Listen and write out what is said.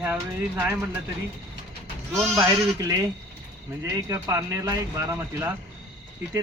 ह्यावेळी नाही म्हणलं तरी दोन बाहेर विकले, म्हणजे एक पारनेरला, एक बारामतीला. तिथे.